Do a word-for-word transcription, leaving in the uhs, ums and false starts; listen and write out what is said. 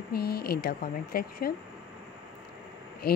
Me in the comment section.